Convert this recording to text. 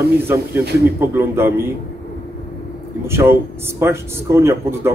Z zamkniętymi poglądami i musiał spaść z konia pod.